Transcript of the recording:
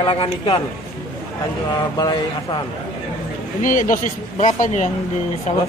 Pelelangan ikan Tanjung Balai Asahan. Ini dosis berapa ini yang disalurkan?